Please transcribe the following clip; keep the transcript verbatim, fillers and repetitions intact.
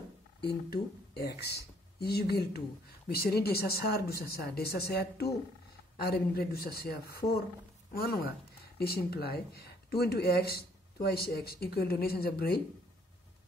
Into x is equal to बिसोरनि देसासा आरो दुसासा, देसासाया to आरो बेनिफ्राय दुसासाया फर, नङा नङा? This imply two into x twice x equal to नै सानजा ब्रै।